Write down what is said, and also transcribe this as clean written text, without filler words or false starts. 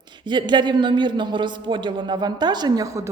Для рівномірного розподілу навантаження.